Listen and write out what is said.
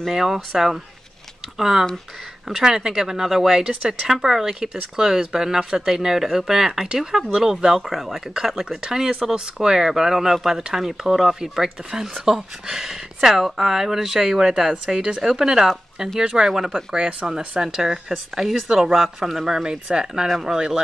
Mail. So I'm trying to think of another way just to temporarily keep this closed, but enough that they know to open it. I do have little Velcro. I could cut like the tiniest little square, but I don't know if by the time you pull it off, you'd break the fence off. So I want to show you what it does. So you just open it up, and here's where I want to put grass on the center, because I used little rock from the mermaid set, and I don't really